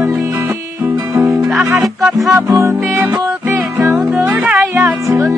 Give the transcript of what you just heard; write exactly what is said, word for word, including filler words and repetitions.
তাহার কথা বলতে বলতে নাও দৌড়াইয়া চলি।